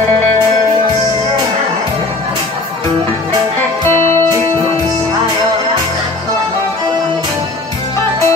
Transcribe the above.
깊은 사연.